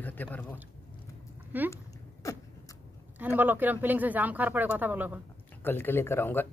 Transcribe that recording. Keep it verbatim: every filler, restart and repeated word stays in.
খেতে পারবো। হুম, এখন বলো কিরম ফিলিংস হয়েছে আম খাওয়ার পরে, কথা বলো এখন। कल के लेकर आऊंगा।